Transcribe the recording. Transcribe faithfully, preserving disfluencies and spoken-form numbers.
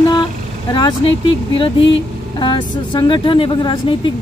ରାଜନୈତିକ ବିରୋଧୀ ସଂଗଠନ ଏବଂ ରାଜନୈତିକ।